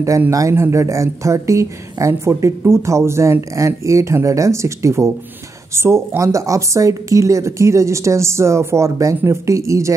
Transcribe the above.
930 and 42,864. So on the upside, key resistance for Banknifty is